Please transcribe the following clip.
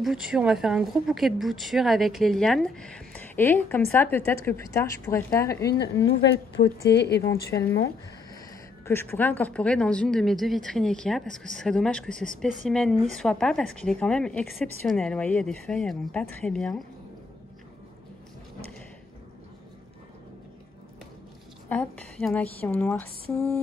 Boutures, on va faire un gros bouquet de boutures avec les lianes. Et comme ça, peut-être que plus tard, je pourrais faire une nouvelle potée éventuellement que je pourrais incorporer dans une de mes deux vitrines Ikea, parce que ce serait dommage que ce spécimen n'y soit pas, parce qu'il est quand même exceptionnel. Vous voyez, il y a des feuilles, elles vont pas très bien. Hop, il y en a qui ont noirci.